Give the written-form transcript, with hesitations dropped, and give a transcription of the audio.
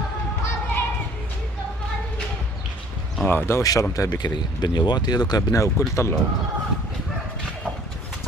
هذا هو ال charme تاع بكري، البنيوات هذوك بناو كل طلعوا.